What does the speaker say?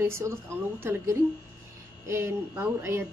Oo dadka aan loogu talagelin baabuur ayaa.